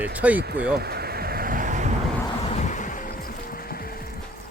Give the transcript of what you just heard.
쳐 있고요.